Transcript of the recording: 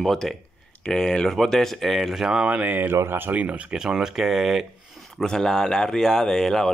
Bote. Que los botes los llamaban los gasolinos, que son los que cruzan la ría de lado.